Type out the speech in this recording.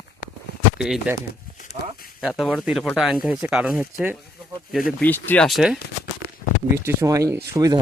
এই দেখেন, এত বড় তিরপলটা আনতে হয়েছে, কারণ হচ্ছে যদি বৃষ্টি আসে, বৃষ্টির সময় সুবিধা।